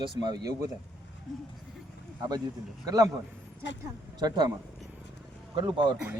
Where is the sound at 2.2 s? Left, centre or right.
Right.